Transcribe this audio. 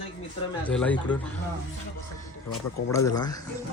त्याला इकडून तेव्हा आपला कोंबडा दिला.